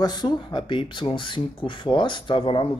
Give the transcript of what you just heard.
Iguaçu, a PY5 Foz, estava lá no